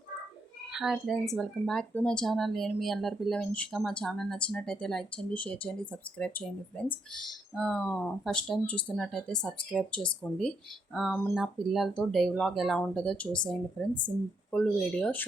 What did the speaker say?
Hi friends, welcome back to my channel. నేను మీ అల్లరి పిల్ల విన్షిక. మా ఛానల్ నచ్చినట్టయితే లైక్ చేయండి, షేర్ చేయండి, సబ్స్క్రైబ్ చేయండి friends. First time చూస్తున్నట్టయితే సబ్స్క్రైబ్ చేసుకోండి. నా పిల్లలతో డే వ్లాగ్ ఎలా ఉంటుందో చూసేయండి friends. Simple video.